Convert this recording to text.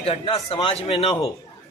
घटना समाज में न हो।